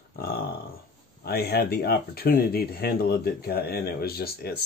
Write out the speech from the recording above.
I had the opportunity to handle a Ditka, and it was just, it